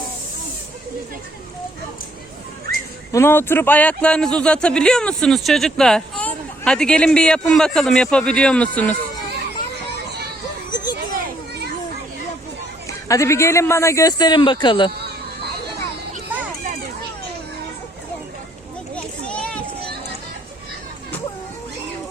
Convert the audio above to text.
Buna oturup ayaklarınızı uzatabiliyor musunuz çocuklar? Hadi gelin bir yapın bakalım, yapabiliyor musunuz? Hadi bir gelin bana gösterin bakalım.